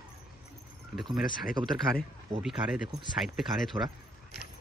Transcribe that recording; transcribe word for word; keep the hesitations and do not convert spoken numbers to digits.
देखो मेरा सारे कबूतर खा रहे, वो भी खा रहे, देखो साइड पे खा रहे थोड़ा।